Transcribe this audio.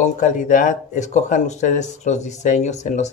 Con calidad. Escojan ustedes los diseños en los